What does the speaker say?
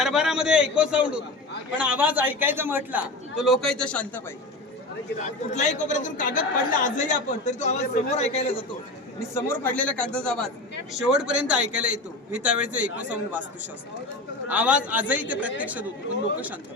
दरबारामध्ये एको sound होतो, पण आवाज ऐकायचा म्हटला तो लोक इथं शांत पाहिजे. कुठल्याही कोपऱ्यातून कागद पडला आजही आपण तरी तो आवाज समोर ऐकायला जातो आणि समोर पडलेल्या कागदाचा आवाज शेवटपर्यंत ऐकायला येतो. हे त्यावेळेचं एको साऊंड वास्तुशास्त्र. आवाज आजही ते प्रत्यक्षात होतो, पण लोक शांत.